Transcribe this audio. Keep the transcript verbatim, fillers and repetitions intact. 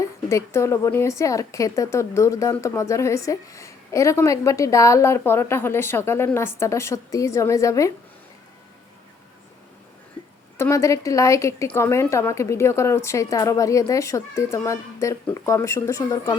দেখতেও লোভনীয় হয়েছে আর খেতে তো দুর্দান্ত মজার হয়েছে। এরকম এক বাটি ডাল আর পরোটা হলে সকালের নাস্তাটা সত্যিই জমে যাবে। তোমাদের একটি লাইক, একটি কমেন্ট আমাকে ভিডিও করার উৎসাহিত আরও বাড়িয়ে দেয়। সত্যি তোমাদের কম সুন্দর সুন্দর কমেন্ট।